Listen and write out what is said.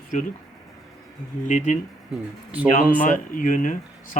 Değiştiriyorduk. LED'in Soldan yanma yönü.